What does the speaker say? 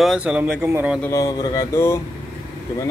Assalamualaikum warahmatullahi wabarakatuh. Gimana?